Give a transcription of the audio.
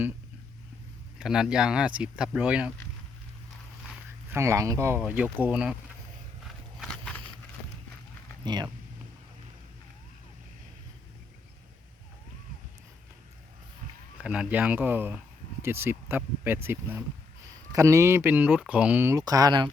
ขนาดยาง50/100นะครับ ข้างหลังก็โยโกนะครับ นี่ครับ ขนาดยางก็70/80นะครับ คันนี้เป็นรถของลูกค้านะครับ